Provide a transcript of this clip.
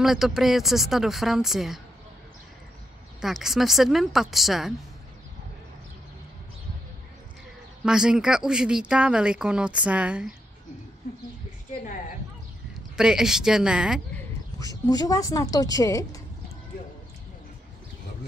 Tamhle to prý je cesta do Francie. Tak, jsme v 7. patře. Mařenka už vítá Velikonoce. Ještě ne. Prý ještě ne. Můžu vás natočit? Jo.